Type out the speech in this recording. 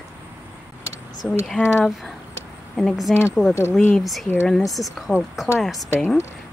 So we have an example of the leaves here, and this is called clasping.